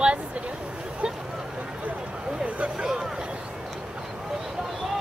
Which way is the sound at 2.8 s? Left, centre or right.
Centre.